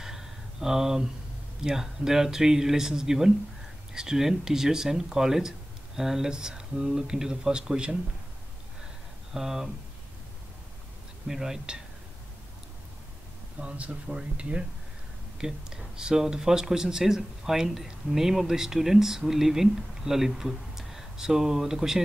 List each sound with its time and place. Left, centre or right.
0.0 s a sound: centre
1.6 s speech: centre
9.3 s speech: centre
11.2 s speech: centre
13.6 s speech: right